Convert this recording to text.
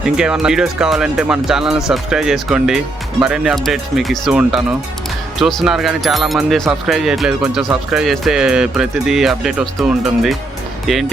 ఇంకేమన్నా వీడియోస్ కావాలంటే మన ఛానల్ని సబ్స్క్రైబ్ చేసుకోండి. మరిన్ని అప్డేట్స్ మీకు ఇస్తూ ఉంటాను. చూస్తున్నారు కానీ చాలామంది సబ్స్క్రైబ్ చేయట్లేదు. కొంచెం సబ్స్క్రైబ్ చేస్తే ప్రతిదీ అప్డేట్ వస్తూ ఉంటుంది. ఏంటి?